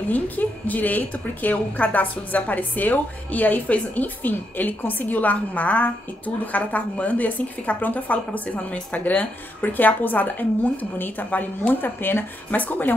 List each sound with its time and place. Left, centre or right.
0.1 s a woman's voice: left
11.7 s a woman's voice: left